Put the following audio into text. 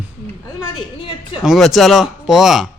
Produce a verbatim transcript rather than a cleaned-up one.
അത് മതി, ഇനി വെച്ചോ. നമുക്ക് വെച്ചാലോ? പോവാ.